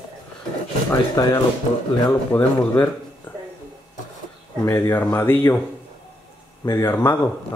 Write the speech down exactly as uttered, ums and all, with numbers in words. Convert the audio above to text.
Ahí está, ya lo, ya lo podemos ver medio armadillo, medio armado.